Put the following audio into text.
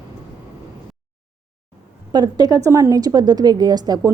प्रत्येकाचं मानण्याची पद्धत वेगळी असते. कोणी.